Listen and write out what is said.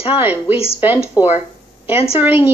Time we spent for answering.